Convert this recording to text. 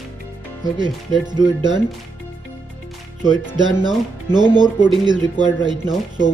Okay, let's do it done. So it's done now. No more coding is required right now. So